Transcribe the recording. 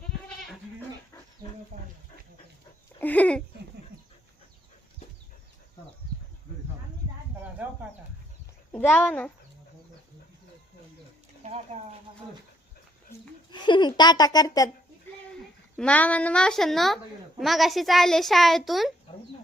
जावा ना. टाटा करतात मामानं मावशांना. मगाशीच आले शाळेतून.